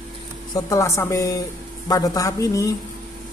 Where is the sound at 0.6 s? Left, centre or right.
Centre.